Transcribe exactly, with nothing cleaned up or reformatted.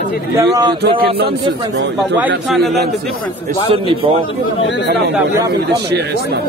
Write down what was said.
There are, you're talking nonsense, bro. You're but why are you trying to learn the differences? It's Sunni, bro. Come on, bro. Come with this Shia stuff.